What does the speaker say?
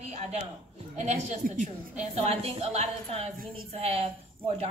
I don't. And that's just the truth. And so I think a lot of the times we need to have more dark.